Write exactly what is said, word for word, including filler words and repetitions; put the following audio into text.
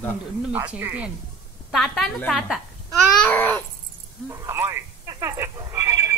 ఉండు, ఉండు, మీరు చేతియండి. తాత అను, తాత. అమ్మాయి.